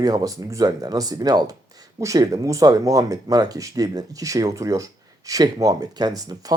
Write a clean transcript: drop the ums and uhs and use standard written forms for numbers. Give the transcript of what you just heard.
Havasının güzelliğinden nasibini aldım. Bu şehirde Musa ve Muhammed Marakeş diyebilen iki şeyh oturuyor. Şeyh Muhammed kendisini